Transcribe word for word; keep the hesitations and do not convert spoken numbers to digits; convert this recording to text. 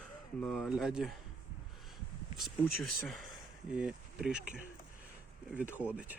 На ляді вспучився і трішки відходить.